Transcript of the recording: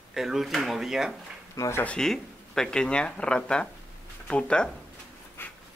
El último día, ¿no es así? Pequeña rata puta.